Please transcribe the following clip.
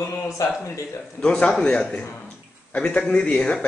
दोनों साथ में ले जाते हैं। दोनों साथ में ले जाते हैं। हाँ। अभी तक नहीं दिए हैं ना।